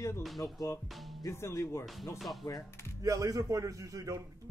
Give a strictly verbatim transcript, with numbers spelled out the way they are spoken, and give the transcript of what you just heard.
Notebook instantly works. No software. Yeah, laser pointers usually don't.